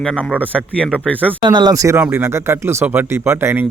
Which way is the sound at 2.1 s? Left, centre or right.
Right.